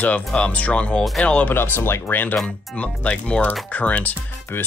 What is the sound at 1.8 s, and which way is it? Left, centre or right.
Speech, left.